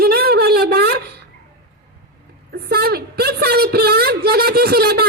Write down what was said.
जिने उघडले दार, तीच सावित्री आज जगाची शिलेदार.